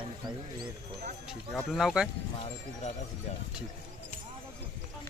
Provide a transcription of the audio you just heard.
9584. ठीक आहे. आपलं नाव काय? मारुती राधा जिल्हा. ठीक.